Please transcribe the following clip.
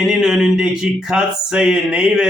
Önündeki katsayı neyi